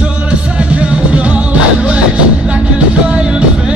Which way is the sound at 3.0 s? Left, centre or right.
Centre.